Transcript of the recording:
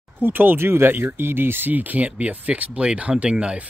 Who told you that your EDC can't be a fixed blade hunting knife?